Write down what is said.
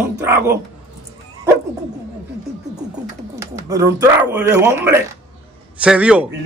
Un trago. Pero un trago de hombre. Se dio.